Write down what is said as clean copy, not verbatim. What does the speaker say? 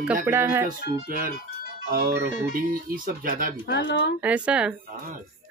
कपड़ा है। स्वेटर और हुडी ये सब ज्यादा बिकता है। ऐसा? हाँ।